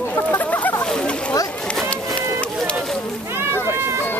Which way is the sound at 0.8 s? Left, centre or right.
Centre.